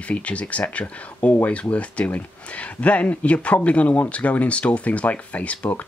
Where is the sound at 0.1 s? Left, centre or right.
Left.